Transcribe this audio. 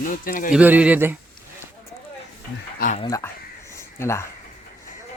ഇപ്പൊ ഒരു വീഡിയോ എടുത്തേ. ആ, വേണ്ട വേണ്ട.